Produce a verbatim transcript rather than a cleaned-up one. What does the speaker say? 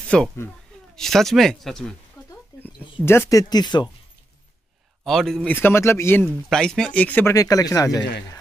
सौ सच में? सच में। जस्ट तैतीस सौ। और इसका मतलब ये प्राइस में एक से बढ़कर एक कलेक्शन आ जाएगा।